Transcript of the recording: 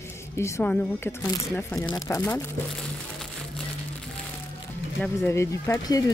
Ils sont à 1,99 €, hein, il y en a pas mal. Là, vous avez du papier de